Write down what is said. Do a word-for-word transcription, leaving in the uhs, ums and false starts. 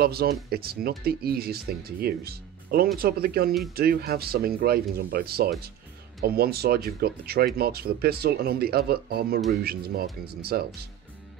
Gloves on, it's not the easiest thing to use. Along the top of the gun you do have some engravings on both sides. On one side you've got the trademarks for the pistol, and on the other are Marushin's markings themselves.